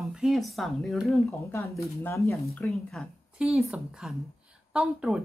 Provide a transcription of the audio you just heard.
แพทย์สั่งในเรื่องของการดื่มน้ำอย่างเคร่งครัดที่สำคัญต้องตรวจ